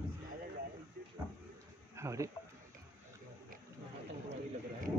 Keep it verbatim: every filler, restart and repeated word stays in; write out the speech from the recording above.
अरे।